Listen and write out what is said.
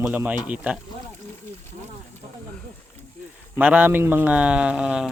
Mo lang makikita. Maraming mga